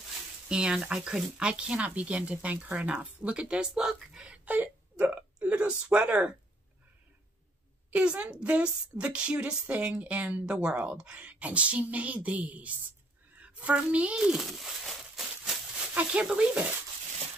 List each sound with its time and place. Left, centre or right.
0.5 s speech: centre
4.3 s speech: right
7.9 s speech: right
13.4 s a sound: right
13.8 s speech: right
14.1 s speech: centre
14.4 s a sound: centre
16.1 s speech: right